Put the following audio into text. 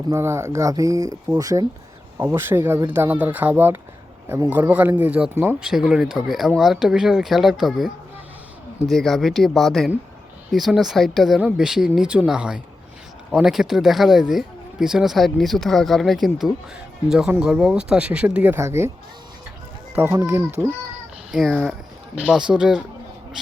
আপনারা গাভী পোষেন, অবশ্যই গাভীর দানাদার খাবার এবং গর্ভকালীন যে যত্ন সেগুলো নিতে হবে। এবং আরেকটা বিষয় খেয়াল রাখতে হবে যে গাভীটি বাঁধেন পিছনের সাইডটা যেন বেশি নিচু না হয়। অনেক ক্ষেত্রে দেখা যায় যে পিছনের সাইড নিচু থাকার কারণে কিন্তু যখন গর্ভাবস্থা শেষের দিকে থাকে তখন কিন্তু বাছুরের।